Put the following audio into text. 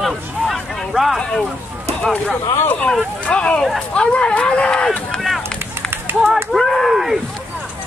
Rob. Uh-oh. Uh-oh. All right, Alex! 4, 3!